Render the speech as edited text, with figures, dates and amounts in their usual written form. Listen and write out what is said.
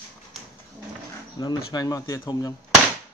នឹងឆ្ងាញ់មកទាធំចឹង។